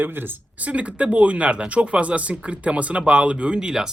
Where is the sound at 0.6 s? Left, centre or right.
Right.